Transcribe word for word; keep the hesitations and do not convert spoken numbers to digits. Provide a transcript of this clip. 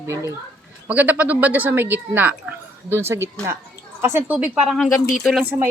Bili. Maganda pa doon banda sa may gitna. Doon sa gitna. Kasi ang tubig parang hanggang dito lang sa may.